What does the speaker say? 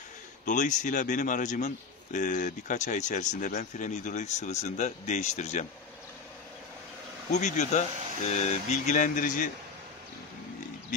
Dolayısıyla benim aracımın birkaç ay içerisinde ben fren hidrolik sıvısını da değiştireceğim. Bu videoda bilgilendirici.